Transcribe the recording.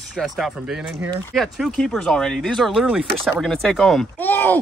Stressed out from being in here. Yeah, 2 keepers already. These are literally fish that we're gonna take home. Oh!